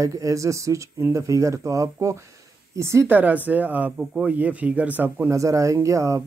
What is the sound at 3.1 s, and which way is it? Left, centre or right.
Speech, right.